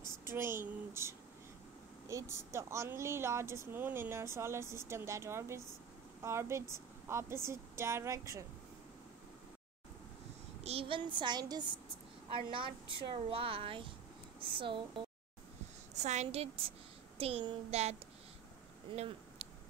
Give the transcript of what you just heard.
Strange. It's the only largest moon in our solar system that orbits opposite direction. Even scientists are not sure why. So scientists think that